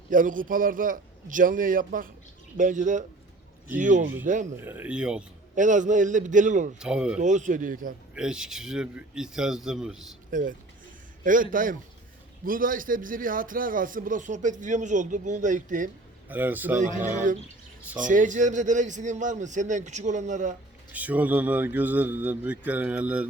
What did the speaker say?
Yani kupalarda canlı yayın yapmak bence de iyi oldu, değil mi? İyi oldu. En azından elinde bir delil olur. Tabii. Doğru söylüyor İlkan. Hiç kimse itiraz edemez. Evet. Evet dayım. Bu da işte bize bir hatıra kalsın. Bu da sohbet videomuz oldu. Bunu da yükleyeyim. Bu da Helal sağ ol. ikinci videom. Sağ ol. Seyircilerimize demek istediğin var mı? Senden küçük olanlara. Küçük olanların gözlerinden, büyüklerin ellerinden.